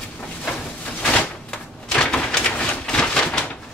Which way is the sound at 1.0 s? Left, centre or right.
Left.